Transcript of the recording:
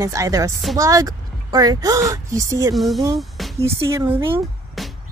It's either a slug or you see it moving? You see it moving?